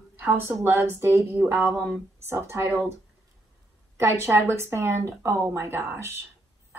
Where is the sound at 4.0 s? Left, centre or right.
Right.